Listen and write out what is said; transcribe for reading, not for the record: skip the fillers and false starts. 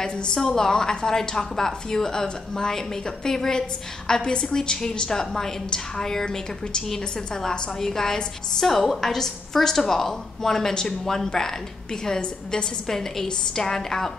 In so long, I thought I'd talk about a few of my makeup favorites. I've basically changed up my entire makeup routine since I last saw you guys. So I just first of all want to mention one brand because this has been a standout.